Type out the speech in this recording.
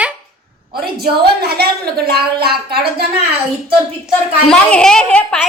अरे, जेवण झाल्यावर काढत जा ना इत्तर पित्तर काय. मग हे हे पाय.